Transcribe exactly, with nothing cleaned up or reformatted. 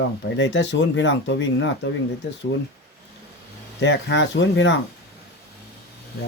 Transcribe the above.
องไปได้แต่ศูนย์พี่น้องตัววิ่งเนาะตัววิ่งได้แต่ศูนย์ แตกหาศูนย์พี่น้อง